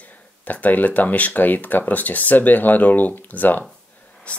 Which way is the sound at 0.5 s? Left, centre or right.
Left.